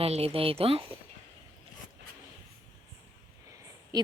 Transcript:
ಅಲ್ಲಿದೆ ಇದು.